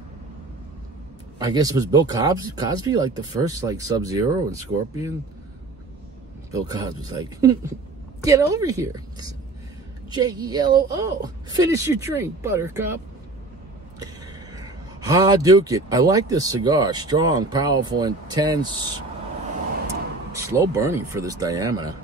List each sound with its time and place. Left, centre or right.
1.4 s speech: centre
6.5 s a man's voice: centre
20.3 s speech: centre